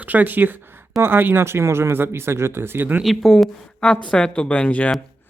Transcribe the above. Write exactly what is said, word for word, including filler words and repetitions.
Trzecich. No a inaczej możemy zapisać, że to jest jeden i pół, a c to będzie